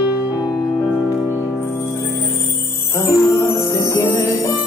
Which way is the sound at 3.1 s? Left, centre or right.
Left.